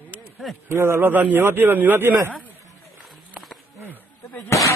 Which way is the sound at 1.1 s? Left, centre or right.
Right.